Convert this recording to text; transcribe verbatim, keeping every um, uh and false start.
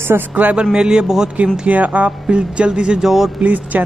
Subscriber मेरे लिए बहुत कीमती है, आप जल्दी से जाओ और प्लीज़ चैनल।